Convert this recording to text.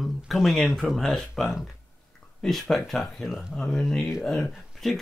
Coming in from Hest Bank is spectacular. I mean, particularly.